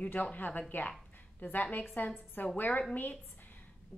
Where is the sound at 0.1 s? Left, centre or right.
Left.